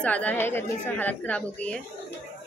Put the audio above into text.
ज़्यादा है, गर्मी से हालत ख़राब हो गई है।